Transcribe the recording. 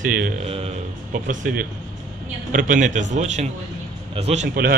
Попросив їх припинити злочин. Злочин полягає.